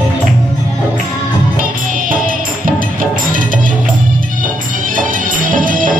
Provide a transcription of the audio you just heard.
(no speech)